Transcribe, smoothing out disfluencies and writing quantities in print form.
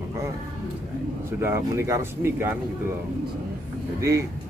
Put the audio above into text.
Sudah menikah resmi kan gitu loh. Jadi.